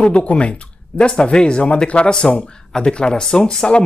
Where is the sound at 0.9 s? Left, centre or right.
Left.